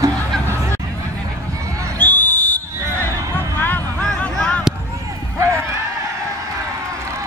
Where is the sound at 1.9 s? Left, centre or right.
Left.